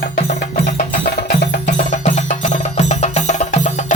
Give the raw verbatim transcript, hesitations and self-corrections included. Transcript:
(no speech)